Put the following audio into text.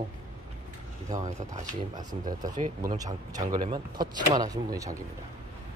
이 상황에서 다시 말씀드렸다시피 문을 잠그려면 터치만 하시면 문이 잠깁니다.